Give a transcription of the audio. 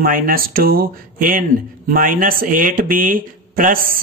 Minus 2 in minus 8b plus.